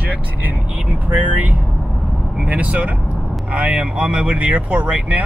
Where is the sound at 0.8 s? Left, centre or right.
Right.